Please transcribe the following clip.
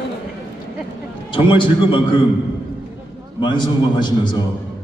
정말 즐거운 만큼 만수무강하시면서.